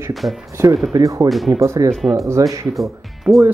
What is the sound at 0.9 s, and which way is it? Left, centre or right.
Speech, right.